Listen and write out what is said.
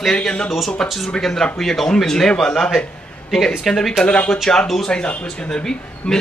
Layer के अंदर 225 रुपए के अंदर आपको ये गाउन मिलने वाला है, ठीक है। इसके अंदर भी कलर आपको 4-2 साइज आपको इसके अंदर भी मिल।